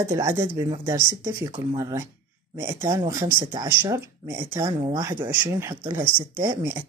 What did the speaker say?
العدد بمقدار 6 في كل مرة. 215، 221 نحط لها 6،